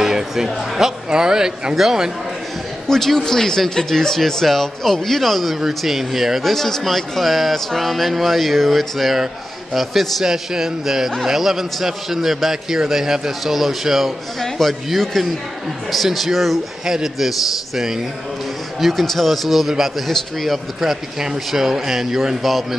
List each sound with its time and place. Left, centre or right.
0.0 s speech: centre
2.9 s a man's voice: centre
6.5 s a man's voice: centre
10.2 s a man's voice: centre
16.8 s speech: centre
18.8 s a man's voice: centre